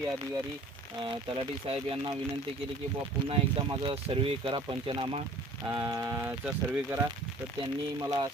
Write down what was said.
अधिकारी तलाठी साहेब यांना विनंती केली की बुवा पुन्हा एकदा माझा सर्वे करा, पंचनामा चा सर्वे करा. तर त्यांनी मला.